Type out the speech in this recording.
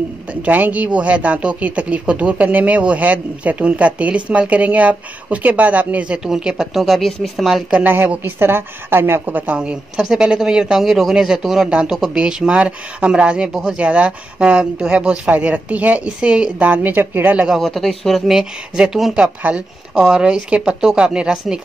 जाएंगी वो है दांतों की तकलीफ़ को दूर करने में, वो है ज़ैतून का तेल इस्तेमाल करेंगे आप। उसके बाद आपने ज़ैतून के पत्तों का भी इसमें इस्तेमाल करना है, वो किस तरह आज मैं आपको बताऊंगी। सबसे पहले तो मैं ये बताऊंगी रोगन ज़ैतून और दांतों को बेशुमार अमराज में बहुत ज़्यादा जो है बहुत फ़ायदे रखती है। इससे दांत में जब कीड़ा लगा हुआ था तो इस सूरत में ज़ैतून का फल और इसके पत्तों का आपने रस निकाल।